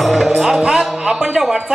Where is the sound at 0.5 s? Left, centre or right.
Centre.